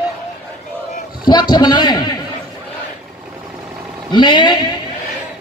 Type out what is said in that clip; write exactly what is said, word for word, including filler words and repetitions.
स्वच्छ बनाएं। मैं।